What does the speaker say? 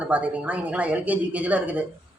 பார்த்துக்கிட்டிங்கன்னா இன்றைக்கெல்லாம் எல்கேஜி யூகேஜியில் இருக்குது.